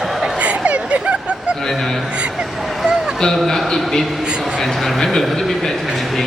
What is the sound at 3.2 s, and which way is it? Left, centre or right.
Speech, centre.